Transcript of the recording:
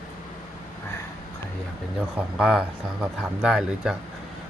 ใครอยากเป็นเจ้าของก็สอบถามได้หรือจะ